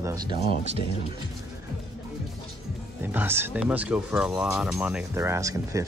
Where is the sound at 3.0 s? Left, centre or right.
Centre.